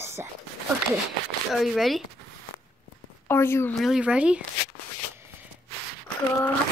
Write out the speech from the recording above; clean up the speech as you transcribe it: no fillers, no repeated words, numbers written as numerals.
Set. Okay, are you ready? Are you really ready? Go.